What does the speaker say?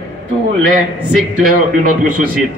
Tous les secteurs de notre société.